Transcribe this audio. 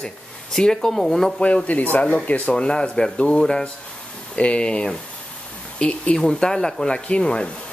Si ve cómo uno puede utilizar lo que son las verduras y juntarla con la quinoa.